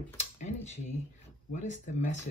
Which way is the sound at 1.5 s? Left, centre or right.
Left.